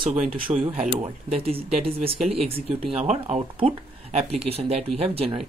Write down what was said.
Also going to show you hello world. That is basically executing our output application that we have generated.